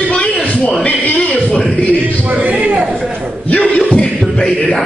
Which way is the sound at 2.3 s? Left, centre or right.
Right.